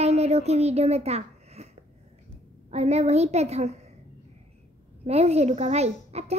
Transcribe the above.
की वीडियो में था और मैं वहीं पे था। मैं उसे रुका भाई। अब।